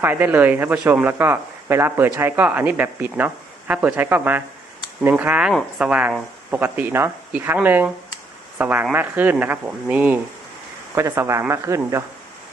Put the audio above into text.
ไฟได้เลยท่านผู้ชม แล้วก็เวลาเปิดใช้ก็อันนี้แบบปิดเนาะถ้าเปิดใช้ก็มา หนึ่งครั้งสว่างปกติเนาะอีกครั้งหนึ่ง สว่างมากขึ้นนะครับผมนี่ ก็จะสว่างมากขึ้นเด้อ